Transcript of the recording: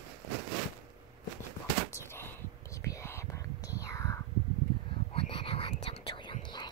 이 뽑기를 리뷰해볼게요. 오늘은 완전 조용히 할.